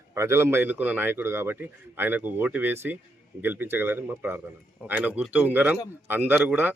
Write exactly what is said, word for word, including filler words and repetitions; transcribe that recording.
ప్రజల ఎన్నుకున్న నాయకుడు కాబట్టి ఆయనకు ఓటు వేసి గెలిపించగలరని మా ప్రార్థన. ఆయన గుర్తు ఉంగరం. అందరూ కూడా.